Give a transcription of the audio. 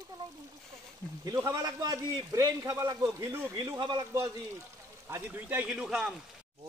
ঘিলু খাব লাগব আজি, ব্ৰেইন খাব লাগব, ঘিলু খাব লাগব আজি। আজি দুইটাই ঘিলু খাম।